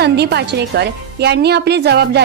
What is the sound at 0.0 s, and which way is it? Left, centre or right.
A woman's voice, right.